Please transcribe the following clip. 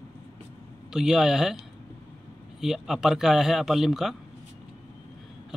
तो ये आया है, ये अपर का आया है, अपर लिम्ब का।